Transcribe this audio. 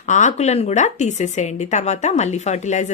ఆకులను కూడా తీసేసేయండి. తర్వాత మళ్ళీ ఫర్టిలైజర్.